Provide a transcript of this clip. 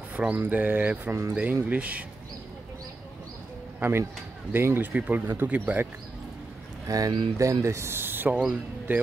From the English. I mean, the English people took it back, and then they sold the